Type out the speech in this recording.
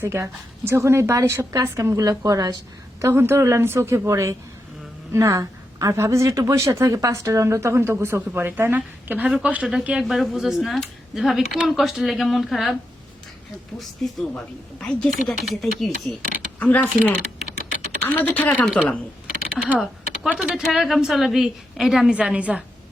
গা। যখন এই বাড়ির সব কাজ কামগুলো করাস তখন তোর ওলানি চোখে পড়ে না, আর ভাবি যে একটু বসে থাকে পাঁচটা দণ্ড তখন তোকে চোখে পড়ে, তাই না? কে ভাবির কষ্টটা কি একবারও বুঝোস না যে ভাবি কোন কষ্ট লেগে মন খারাপ? বুঝতিস তো ভাবি, বাইক গেছে গেছে তাই কি হয়েছে? আমরা আছি না, আমরা তো ঠেকা কাম চলামু। হ্যাঁ, কত যে ঠেকা কাম চালাবি এটা আমি জানি, যা।